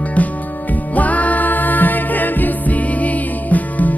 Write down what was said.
Why can't you see?